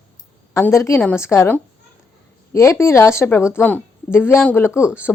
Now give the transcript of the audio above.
అందరికీ నమస్కారం. ఏపీ రాష్ట్ర ప్రభుత్వం దివ్యాంగులకు.